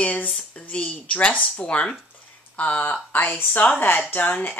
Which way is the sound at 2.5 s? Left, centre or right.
Left.